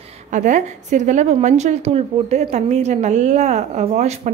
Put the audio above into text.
அதை சிறிதளவு மஞ்சள் தூள் போட்டு தண்ணீரில் நல்லா வாஷ் பண்ணி.